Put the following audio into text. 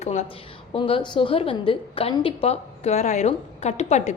உங்கள் சுகர் வந்து கண்டிப்பாக க்யூர் ஆயிரும், கட்டுப்பாட்டுக்கு.